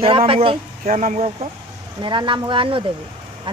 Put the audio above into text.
क्या नाम हुआ आपका? मेरा नाम हुआ अनु देवी।